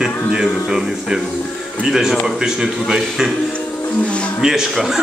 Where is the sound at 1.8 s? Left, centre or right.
Centre.